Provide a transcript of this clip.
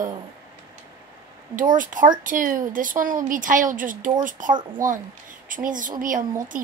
Doors Part 2. This one will be titled just Doors Part 1, which means this will be a multi.